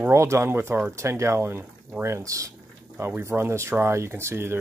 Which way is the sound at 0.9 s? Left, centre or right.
Right.